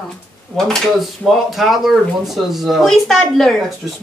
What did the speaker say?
One says small toddler and one says Who is toddler? Extra small.